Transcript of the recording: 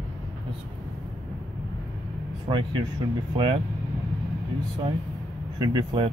This right here should be flat. This side should be flat.